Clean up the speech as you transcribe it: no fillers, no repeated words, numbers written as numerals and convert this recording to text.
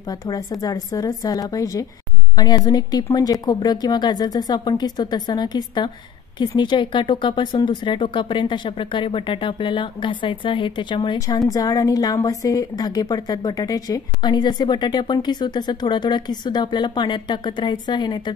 थोडासा जाडसरच झाला पाहिजे. आणि अजून एक टीप म्हणजे खोबरं किंवा गाजर जसं आपण किसतो तसं न किसता खिसणीच्या एका टोकापासून दुसऱ्या टोकापर्यंत अशा प्रकारे बटाटा आपल्याला घासायचा आहे. त्याच्यामुळे छान जाड आणि लांब असे धागे पडतात बटाट्याचे. आणि जसे बटाटे आपण किसू तसं थोडा थोडा किस सुद्धा आपल्याला पाण्यात टाकत राहायचं आहे, नाहीतर.